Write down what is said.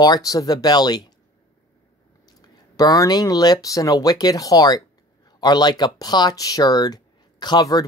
Parts of the belly. Burning lips and a wicked heart are like a potsherd covered.